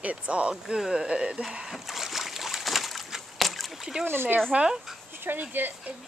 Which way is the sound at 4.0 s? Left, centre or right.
Right.